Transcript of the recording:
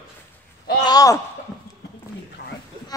Ah!